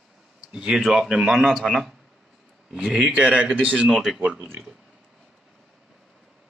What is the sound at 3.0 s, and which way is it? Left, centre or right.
Speech, right.